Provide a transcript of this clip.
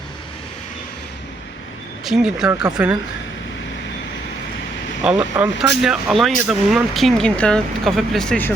King Internet Cafe'nin Antalya, Alanya'da bulunan King Internet Cafe PlayStation.